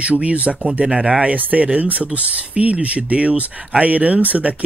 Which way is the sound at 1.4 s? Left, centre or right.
Right.